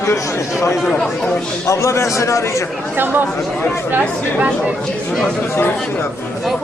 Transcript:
Görüşürüz. Saygılar. Abla, ben seni arayacağım. Tamam. Ben de.